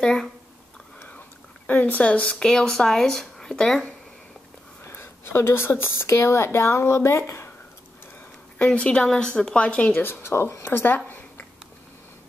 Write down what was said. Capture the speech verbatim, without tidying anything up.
There. And it says scale size right there. So just let's scale that down a little bit. And you see down there says apply changes. So press that.